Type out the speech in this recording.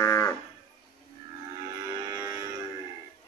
(no speech)